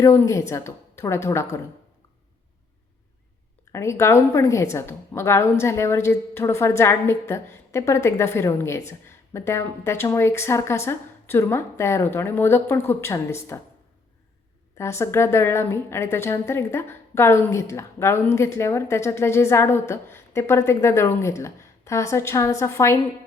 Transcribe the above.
फिरवून घ्यायचा तो थोडा थोडा करून आणि गाळून पण घ्यायचा तो. मग गाळून झाल्यावर जे थोडंफार जाड निघतं ते परत एकदा फिरवून घ्यायचं. मग त्याच्यामुळे एकसारखा असा चुरमा तयार होतो आणि मोदक पण खूप छान दिसतात. तर हा सगळा दळला मी आणि त्याच्यानंतर एकदा गाळून घेतला. गाळून घेतल्यावर त्याच्यातलं जे जाड होतं ते परत एकदा दळून घेतलं. तर हा असा छान असा फाईन.